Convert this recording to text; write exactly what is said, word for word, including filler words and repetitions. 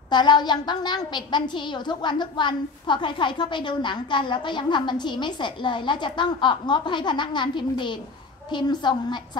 แต่เรายังต้องนั่งปิดบัญชีอยู่ทุกวันทุกวัน พอใครๆเข้าไปดูหนังกันเราก็ยังทำบัญชีไม่เสร็จเลย และจะต้องออกงบให้พนักงานพิมพ์ดีดพิมพ์ส่ง